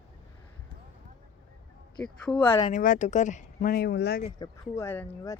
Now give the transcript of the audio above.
કે ફુવારાની વાતો કરે, મને એવું લાગે કે ફુવારાની વાત.